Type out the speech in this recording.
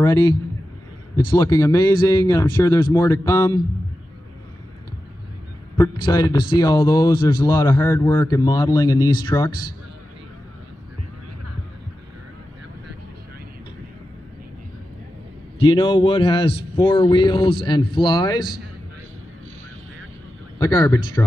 Already. It's looking amazing, and I'm sure there's more to come. Pretty excited to see all those. There's a lot of hard work and modeling in these trucks. Do you know what has four wheels and flies? A garbage truck.